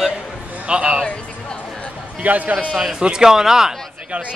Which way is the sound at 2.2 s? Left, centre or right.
Right.